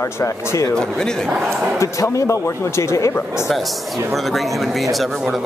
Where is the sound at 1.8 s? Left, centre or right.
Left.